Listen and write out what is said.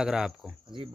लग रहा है आपको? जी।